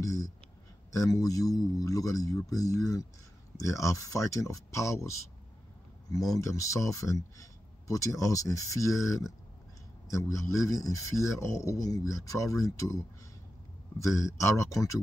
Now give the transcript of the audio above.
The MOU, we look at the European Union, they are fighting of powers among themselves and putting us in fear, and we are living in fear all over when we are traveling to the Arab country.